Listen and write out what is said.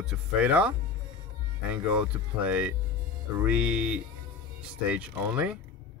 To Fader and go to play restage only.